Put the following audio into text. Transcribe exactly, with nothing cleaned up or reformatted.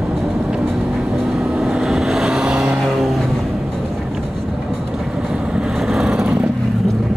(no speech)